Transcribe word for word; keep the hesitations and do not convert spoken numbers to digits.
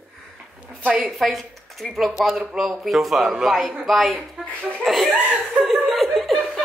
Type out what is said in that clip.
Fai, fai il triplo, quadruplo, quintuplo. Devo farlo? Vai, vai.